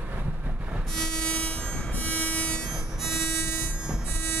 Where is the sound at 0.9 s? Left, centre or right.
Centre.